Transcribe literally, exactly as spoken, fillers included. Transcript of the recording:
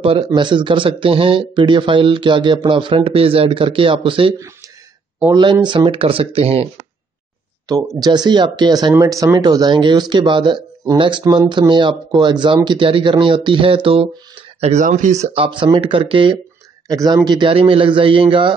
पर मैसेज कर सकते हैं। P D F file के आगे अपना front page add करके आप उसे ऑनलाइन सबमिट कर सकते हैं। तो जैसे ही आपके असाइनमेंट सबमिट हो जाएंगे उसके बाद नेक्स्ट मंथ में आपको एग्ज़ाम की तैयारी करनी होती है। तो एग्ज़ाम फ़ीस आप सबमिट करके एग्ज़ाम की तैयारी में लग जाइएगा।